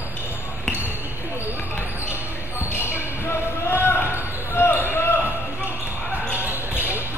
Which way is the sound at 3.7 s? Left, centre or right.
Left.